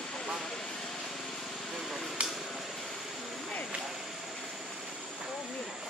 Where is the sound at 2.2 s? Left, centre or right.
Right.